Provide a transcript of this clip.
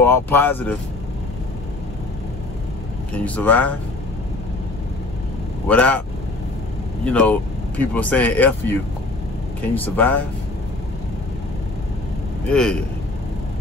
All positive. Can you survive? Without, you know, people saying F you. Can you survive? Yeah.